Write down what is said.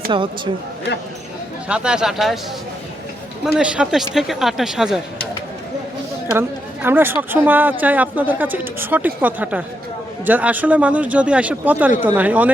হচ্ছে? 27, 28। মানে 27 থেকে 28 হাজার। কারণ আমরা সবসময় চাই আপনাদের কাছে একটু সঠিক কথাটা, যে আসলে মানুষ যদি এসে প্রতারিত না হয়। অনেক।